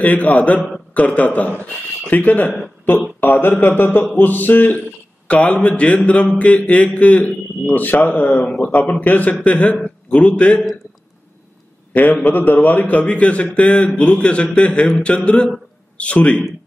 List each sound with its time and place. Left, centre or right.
0.0 s a man's voice: left
12.1 s a man's voice: left